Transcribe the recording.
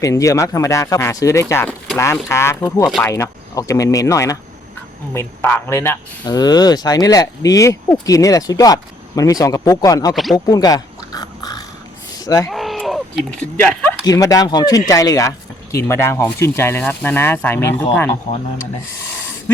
เป็นเหยื่อมักธรรมดาครับ หาซื้อได้จากร้านค้าทั่วๆไปเนาะออกจะเหม็นๆหน่อยนะ เหม็นปังเลยนะ เออใส่นี่แหละ ดีโอ้กินนี่แหละสุดยอด มันมีสองกระปุกก่อน เอากระปุกปุ้นกะใส่ กลิ่นสุดยอด กินมาดามหอมชื่นใจเลยเหรอกินมาดามหอมชื่นใจเลยครับนานะสายเมนทุกท่าน ขอหน่อยมาเลย